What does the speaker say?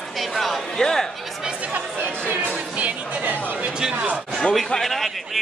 Yeah. You were supposed to come and see Ed Sheeran with me and he didn't. Ginger. What we cutting out?